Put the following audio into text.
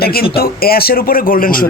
এটা কিন্তু অ্যাশের উপরে গোল্ডেন।